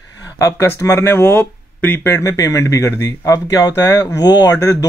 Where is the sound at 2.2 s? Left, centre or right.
Left.